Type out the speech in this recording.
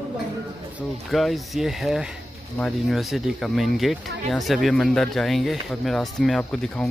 तो गाइस ये है हमारी यूनिवर्सिटी का मेन गेट। यहाँ से अभी हम अंदर जाएंगे और मैं रास्ते में आपको दिखाऊंगा।